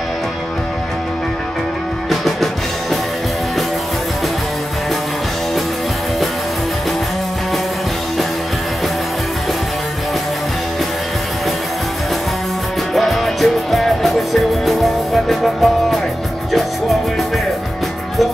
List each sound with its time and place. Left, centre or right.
2.0 s music: centre
12.9 s music: centre